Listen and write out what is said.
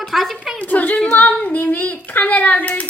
다시 팽이 조준범 님이 카메라를.